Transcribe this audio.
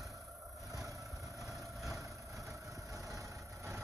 (no speech)